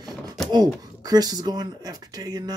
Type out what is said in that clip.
Oh, Chris is going after Tegan.